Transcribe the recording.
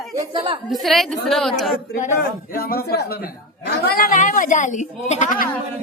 दुसरं दुसरं होतं. आम्हाला नाही मजा आली.